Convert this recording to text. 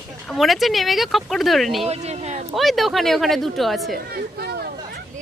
মনে হচ্ছে নেমে গিয়ে খপ করে ধরে নি। ওই তো ওখানে, ওখানে দুটো আছে।